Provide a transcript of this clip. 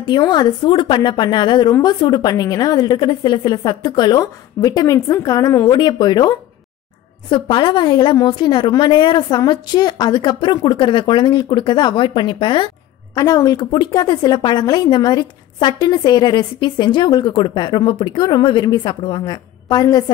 அதை சூடு பண்ண பண்ண, அதாவது ரொம்ப சூடு பண்ணிங்கன்னா அதில் இருக்கிற சில சில சத்துக்களும் விட்டமின்ஸும் காணாமல் ஓடியே போயிடும். ஸோ பழ வகைகளை மோஸ்ட்லி நான் ரொம்ப நேரம் சமைச்சு அதுக்கப்புறம் கொடுக்கறத, குழந்தைங்களுக்கு கொடுக்கறத அவாய்ட் பண்ணிப்பேன். ஆனால் அவங்களுக்கு பிடிக்காத சில பழங்களை இந்த மாதிரி சட்டுன்னு செய்கிற ரெசிபி செஞ்சு அவங்களுக்கு கொடுப்பேன். ரொம்ப பிடிக்கும், ரொம்ப விரும்பி சாப்பிடுவாங்க. பாருங்கள்.